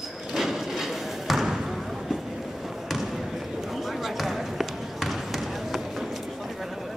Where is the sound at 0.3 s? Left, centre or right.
Centre.